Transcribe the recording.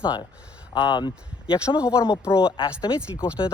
Знаю. Якщо ми говоримо про estimate, скільки коштує.